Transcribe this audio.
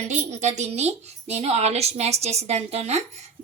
ఇంకా దీన్ని నేను ఆలు స్మాష్ చేసి దాంతోన.